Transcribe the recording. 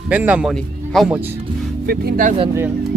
Vietnam money. How much? 15,000 riel.